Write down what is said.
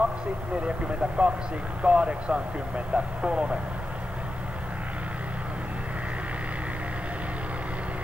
2.42.83.